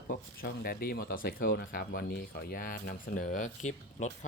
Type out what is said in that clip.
พบกับช่อง Daddy Motorcycle นะครับ วันนี้ขออนุญาตนำเสนอคลิปรถเข้า